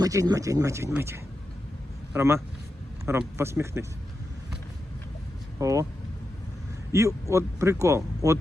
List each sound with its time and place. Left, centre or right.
0.0 s speech: centre
5.5 s speech: centre
6.9 s speech: centre